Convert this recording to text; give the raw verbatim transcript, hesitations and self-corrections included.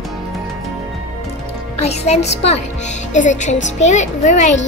Iceland spar is a transparent variety.